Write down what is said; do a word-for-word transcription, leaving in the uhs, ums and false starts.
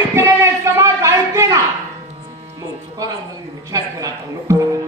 केलेले समाज ऐके ना. मग तुकाराम महाराजांनी विचार केला, आता नको.